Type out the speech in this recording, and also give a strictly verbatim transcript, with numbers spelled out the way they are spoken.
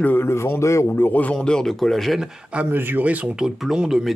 Le, le vendeur ou le revendeur de collagène a mesuré son taux de plomb, de